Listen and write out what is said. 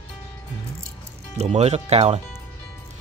Độ mới rất cao này.